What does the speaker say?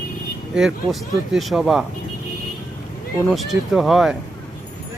এর প্রস্তুতি সভা অনুষ্ঠিত হয়।